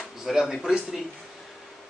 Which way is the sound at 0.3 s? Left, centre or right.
Centre.